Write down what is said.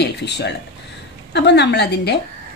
ഫിഷും ഉള്ളത്. അപ്പോൾ നമ്മളതിന്റെ